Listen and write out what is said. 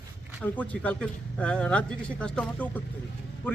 আমি করছি, কালকে রাত জেগে সেই কাজটা আমাকেও করতে হবে।